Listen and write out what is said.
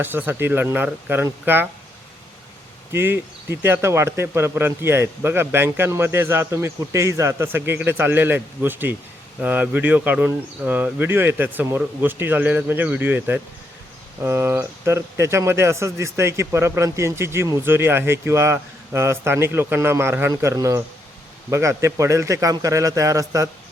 महाराष्ट्रासाठी लढणार. कारण का की तिथे आता वाढते परप्रांतीय आहेत. बघा, बँकांमध्ये जा तुम्ही, कुठेही जा, आता सगळीकडे चाललेल्या आहेत गोष्टी. व्हिडिओ काढून व्हिडिओ येत आहेत समोर, गोष्टी चाललेल्या आहेत म्हणजे व्हिडिओ येत आहेत. तर त्याच्यामध्ये असंच दिसतंय की परप्रांतीयांची जी मुजोरी आहे किंवा स्थानिक लोकांना मारहाण करणं, बघा, ते पडेल ते काम करायला तयार असतात.